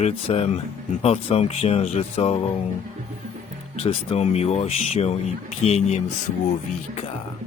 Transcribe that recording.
Księżycem, nocą księżycową, czystą miłością i pieniem słowika.